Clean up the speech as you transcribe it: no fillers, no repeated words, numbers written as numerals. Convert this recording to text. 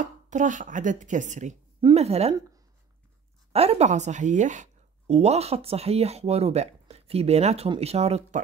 أطرح عدد كسري، مثلا 4 صحيح و1 صحيح وربع، في بيناتهم إشارة طرح.